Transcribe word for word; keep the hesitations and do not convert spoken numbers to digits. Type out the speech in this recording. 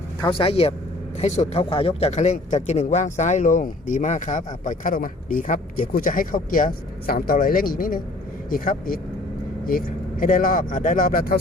เท้าซ้ายเหยียบให้สุดเท้าขวายกจากคันเร่งจากเกียร์หนึ่งว่างซ้ายลงดีมากครับอ่ะปล่อยคลัตช์ออกมาดีครับเดี๋ยวครูจะให้เข้าเกียร์สามต่อเลยเร่งอีกนิดนึงอีกครับอีก อีกให้ได้รอบอ่ะได้รอบแล้วเท้า